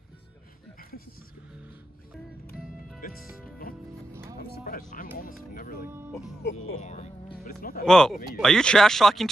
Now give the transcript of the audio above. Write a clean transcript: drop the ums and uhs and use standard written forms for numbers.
It's not, I'm surprised. I'm almost never like warm, but it's not that. Whoa, are you trash talking?